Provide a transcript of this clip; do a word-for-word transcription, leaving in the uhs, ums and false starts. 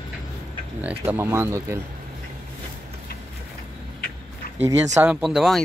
Mira, ahí está mamando aquel. Y bien saben por dónde van.